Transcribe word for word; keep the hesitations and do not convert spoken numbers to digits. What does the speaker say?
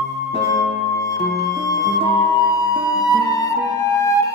(no speech)